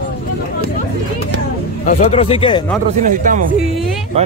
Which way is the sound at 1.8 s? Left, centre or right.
Centre.